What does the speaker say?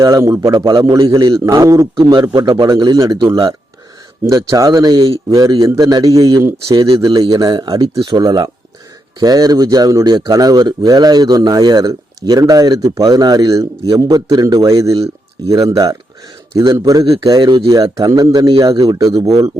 மலையாளம் உள்பட பல மொழிகளில் 400க்கும் மேற்பட்ட படங்களில் நடித்துள்ளார். இந்த சாதனையை வேறு எந்த நடிகையும் செய்ததில்லை என அடித்து சொல்லலாம். KR விஜயாவினுடைய கணவர் வேலாயுதம் நாயர் 2016 82 வயதில் இறந்தார். இதன் பிறகு KR Vijaya தன்னந்தனியாக விட்டது போல்.